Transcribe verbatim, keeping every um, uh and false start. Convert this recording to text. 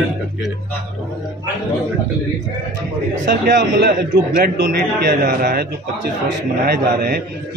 करके। सर, क्या मतलब जो ब्लड डोनेट किया जा रहा है, जो पच्चीस वर्ष मनाए जा रहे हैं।